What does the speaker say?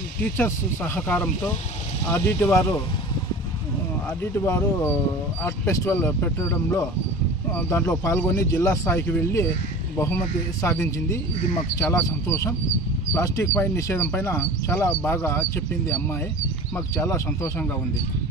Teachers సహకారంతో RDT వారు art festival పెట్టడంలో దాంట్లో పాల్గొని జిల్లా స్థాయికి వెళ్ళి బహుమతి సాధించింది. ఇది మాకు చాలా సంతోషం. ప్లాస్టిక్ పై నిషేధం పైన చాలా బాగా చెప్పింది అమ్మాయి. మాకు చాలా సంతోషంగా ఉంది.